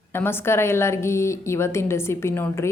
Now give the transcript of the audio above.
ನಮಸ್ಕಾರ ಎಲ್ಲರಿಗೂ. ಇವತ್ತಿನ ರೆಸಿಪಿ ನೋಡ್ರಿ.